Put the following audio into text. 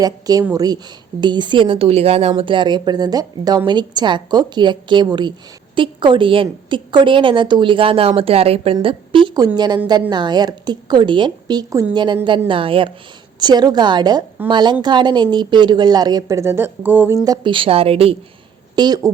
Kizhakkemuri. DC എന്ന തൂലികാനാമത്തിൽ അറിയപ്പെടുന്നത് Dominic Chacko Kizhakkemuri. Thikkodiyan. Thikkodiyan എന്ന തൂലികാനാമത്തിൽ അറിയപ്പെടുന്നത് P Kunhananthan Nair. Thikkodiyan P Kunhananthan Nair. Cherukad, Malankadan എന്നീ പേരുകളിൽ അറിയപ്പെടുന്നത് ഗോവിന്ദ പിഷാരടി. ടി.